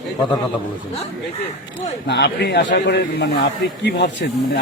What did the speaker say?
কথার কথা বলেছেন। না, আপনি আশা করেন, মানে আপনি কি ভাবছেন, মানে?